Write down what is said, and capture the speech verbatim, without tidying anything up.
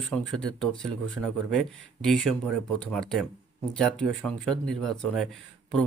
সংসদের তফসিল ঘোষণা করবে ডিসেম্বরের প্রথমার্ধে। জাতীয় সংসদ নির্বাচনে।